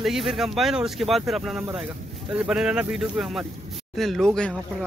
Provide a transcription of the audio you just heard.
लेगी फिर कंबाइन और उसके बाद फिर अपना नंबर आएगा। चलिए बने रहना वीडियो पे हमारी। इतने लोग हैं यहाँ पर।